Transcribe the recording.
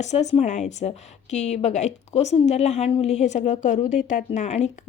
असंच म्हणायचं की बघा, इतकं सुंदर लहान मुली हे सगळं करू देतात ना आणि.